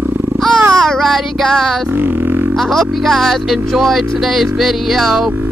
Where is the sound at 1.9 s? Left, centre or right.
Right.